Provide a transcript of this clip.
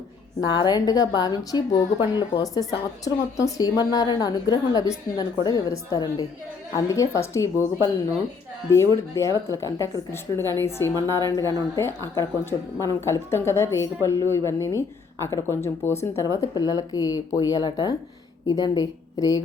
నారాయణుడిగా భావించి భోగి పండ్లు పోస్తే సంవత్సరం మొత్తం శ్రీమన్నారాయణ అనుగ్రహం లభిస్తుందని కూడా వివరిస్తారండి. అందుకే ఫస్ట్ ఈ భోగి పళ్ళను దేవుడి దేవతలకు, అంటే అక్కడ కృష్ణుడు కానీ శ్రీమన్నారాయణుడు కానీ ఉంటే అక్కడ కొంచెం మనం కలుపుతాం కదా రేగుపళ్ళు ఇవన్నీ, అక్కడ కొంచెం పోసిన తర్వాత పిల్లలకి పోయాలట. ఇదండి రేగు.